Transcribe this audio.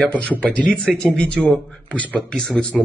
Я прошу поделиться этим видео, пусть подписываются на